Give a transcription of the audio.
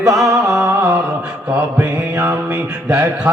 বার কবে আমি দেখা।